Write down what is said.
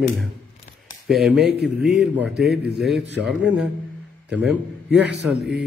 منها، في أماكن غير معتاد إزالة الشعر منها، تمام. يحصل إيه؟